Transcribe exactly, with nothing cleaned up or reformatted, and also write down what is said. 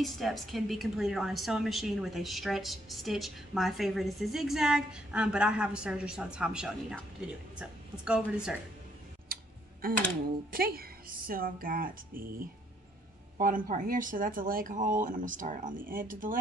These steps can be completed on a sewing machine with a stretch stitch. My favorite is the zigzag, um, but I have a serger, so that's how I'm showing you how to do it. So let's go over the serger. Okay, so I've got the bottom part here. So that's a leg hole, and I'm gonna start on the edge of the leg.